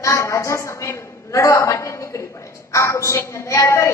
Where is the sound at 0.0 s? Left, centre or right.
Left.